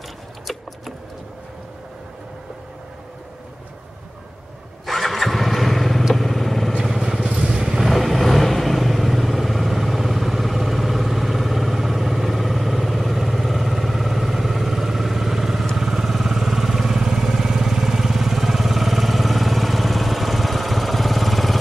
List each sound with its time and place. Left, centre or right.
4.8 s vehicle: centre
6.8 s vehicle: centre
7.7 s vehicle: centre